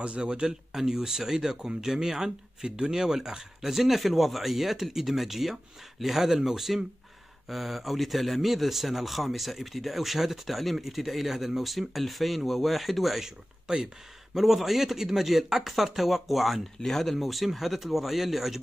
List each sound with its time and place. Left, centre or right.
0.0 s speech: right; by 13.3 s centre
13.7 s speech: centre
14.3 s speech: centre